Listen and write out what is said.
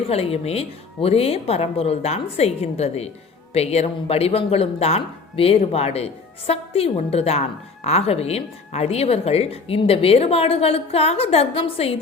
செயல்களையுமே ஒரே பரம்பொருள்தான் செய்கின்றது. பெயரும் வடிவங்களும் தான் வேறுபாடு, சக்தி ஒன்றுதான். ஆகவே அடியவர்கள் இந்த வேறுபாடுகளுக்காக தர்க்கம் செய்து